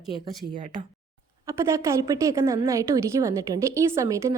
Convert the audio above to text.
ഒക്കെ ചെയ്യുക കേട്ടോ. അപ്പോൾ ഇതാ കരിപ്പെട്ടിയൊക്കെ നന്നായിട്ട് ഉരുകി വന്നിട്ടുണ്ട്. ഈ സമയത്ത്.